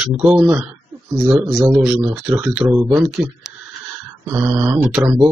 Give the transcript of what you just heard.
Шинкована, заложена в трехлитровой банке, утрамбована.